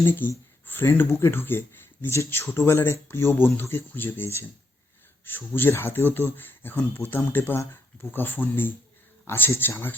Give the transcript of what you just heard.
নাকি ফ্রেন্ড বুকে ঢুকে নিজের ছোটবেলার এক প্রিয় বন্ধুকে খুঁজে পেয়েছেন। সবুজের হাতেও তো এখন বোতাম টেপা বোকা ফোন নেই, আছে চালাক।